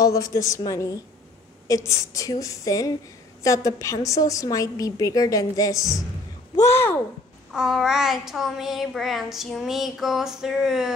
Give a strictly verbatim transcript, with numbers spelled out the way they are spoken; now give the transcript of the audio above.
All of this money. It's too thin that the pencils might be bigger than this. Wow! All right, tall mini brands, you may go through.